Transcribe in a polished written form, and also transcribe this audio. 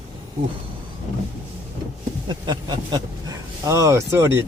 Oh, sorry.